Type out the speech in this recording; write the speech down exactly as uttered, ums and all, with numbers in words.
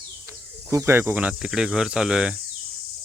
खूप काय कोकणात. तिकडे घर चालू आहे.